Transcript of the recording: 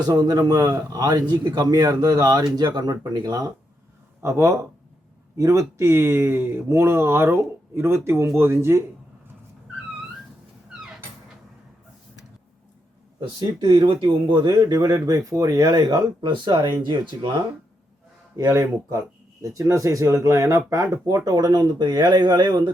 வந்து நம்ம 6 இன்ச்சுக்கு கம்மியாக இருந்தால் அதை 6 இன்ச்சாக கன்வெர்ட் பண்ணிக்கலாம். அப்போது 23 6 29 இன்ச்சு. இப்போ சீட்டு 29 divided by 4 7.25 plus அரை இன்ச்சு வச்சுக்கலாம், 7.75. இந்த சின்ன சைஸுகளுக்கெல்லாம். ஏன்னா பேண்ட்டு போட்ட உடனே வந்து இப்போ 7.25 வந்து.